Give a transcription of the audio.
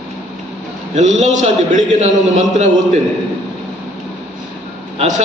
ಎಲ್ಲವೂ ಸಾಧ್ಯ. ಬೆಳಿಗ್ಗೆ ನಾನೊಂದು ಮಂತ್ರ ಓದ್ತೇನೆ.